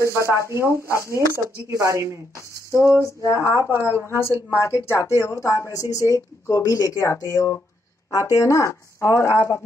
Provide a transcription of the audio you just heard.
कुछ बताती हूँ अपनी सब्जी के बारे में। तो आप वहाँ से मार्केट जाते हो तो आप ऐसे से गोभी लेके आते हो ना, और आप।